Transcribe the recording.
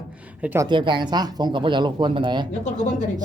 ให้เจ้าเตรียมการกันซะผมก็บ่อยากรบกวนปานใด เดี๋ยวกดกระเบื้องกันดิ